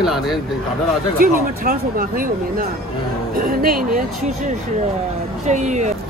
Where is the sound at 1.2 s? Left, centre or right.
Right.